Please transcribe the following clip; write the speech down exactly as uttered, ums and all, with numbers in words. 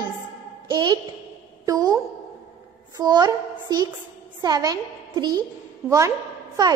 Eight two four six seven three one five.